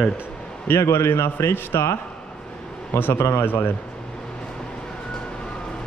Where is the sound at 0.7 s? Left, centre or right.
Left.